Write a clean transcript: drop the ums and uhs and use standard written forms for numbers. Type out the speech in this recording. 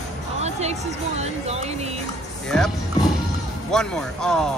All it takes is one. It's all you need. Yep. One more. Oh.